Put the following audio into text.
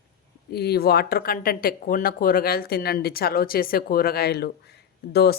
ఈ water content ఎక్కువ ఉన్న కూరగాయలు తినండి, చలవ చేసే కూరగాయలు. దోస.